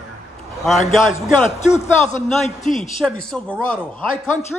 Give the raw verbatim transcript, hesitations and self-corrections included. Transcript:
All right, guys, we got a two thousand nineteen Chevy Silverado High Country.